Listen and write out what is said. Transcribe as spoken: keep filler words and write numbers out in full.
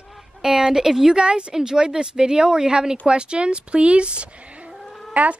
And if you guys enjoyed this video or you have any questions, please ask.